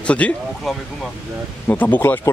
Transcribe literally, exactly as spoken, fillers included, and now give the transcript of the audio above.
Co ti? Buchla mi guma. No ta buchla až po.